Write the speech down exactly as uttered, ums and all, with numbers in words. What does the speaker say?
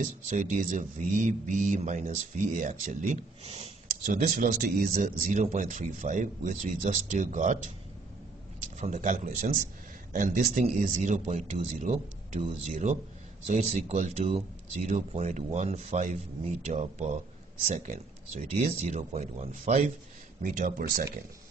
So it is V B minus V A actually. So this velocity is zero point three five, which we just got from the calculations, and this thing is zero point two zero two zero. So it's equal to zero point one five meter per second. So it is zero point one five meter per second.